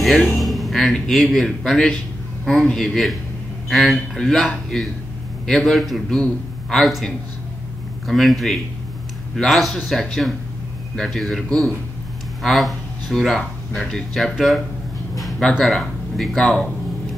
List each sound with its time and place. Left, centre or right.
0.0 s a man's voice: centre
8.1 s a man's voice: centre
15.1 s a sound: centre
15.6 s speech: centre